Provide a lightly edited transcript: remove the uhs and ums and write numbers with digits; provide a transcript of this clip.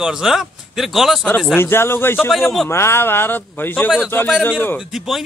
गर्छ, धेरै गलत सन्देश। भुइँचालो गइसक्यो, महाभारत भइसक्यो, तपाईँ र मेरो बहिनी।